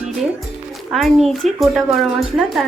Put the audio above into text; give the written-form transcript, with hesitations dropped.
জিরে, আর নিয়েছি গোটা গরম মশলা। তার